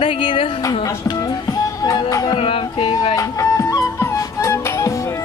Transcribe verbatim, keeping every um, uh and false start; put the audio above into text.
কি।